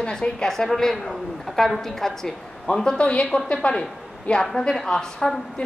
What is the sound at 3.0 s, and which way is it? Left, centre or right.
A woman's voice, left.